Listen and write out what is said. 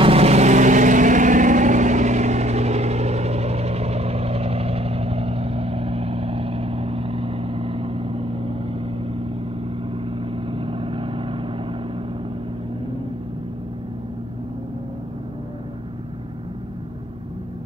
(no speech)